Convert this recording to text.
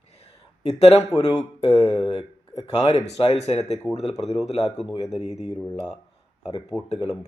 ഇത്തരം ഒരു കാര്യം ഇസ്രായേൽ സൈന്യത്തെ കൂടുതൽ പ്രതിരോധത്തിലാക്കുന്നു എന്ന രീതിയിലുള്ള റിപ്പോർട്ടുകളും.